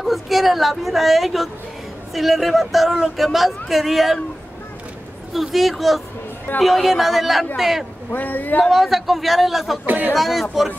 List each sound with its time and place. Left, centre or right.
0.0 s a man's voice: centre
5.3 s a man's voice: centre
8.1 s speech: left
8.6 s a man's voice: centre
9.8 s speech: right
10.1 s a man's voice: centre